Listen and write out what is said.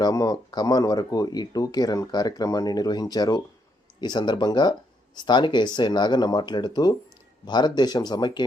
గ్రామ కమాన్ వరకు ఈ 2K run కార్యక్రమాన్ని నిర్వహించారు. ఈ సందర్భంగా స్థానిక ఎస్ఐ నాగన్న మాట్లాడుతూ, భారతదేశం సమైక్య.